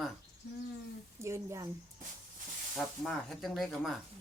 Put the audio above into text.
ยืนยัน ครับมาเฮ็ดจังไดก็มา